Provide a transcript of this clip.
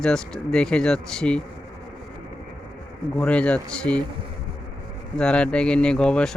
Just দেখে যাচ্ছি, ঘুরে যাচ্ছি। যারা এটাকে নিয়ে গবেষণা।